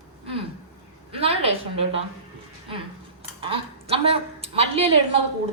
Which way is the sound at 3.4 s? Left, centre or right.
Centre.